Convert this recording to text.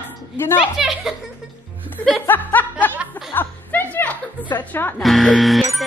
You know. Cetra. Cetra. Cetra? No. Siete.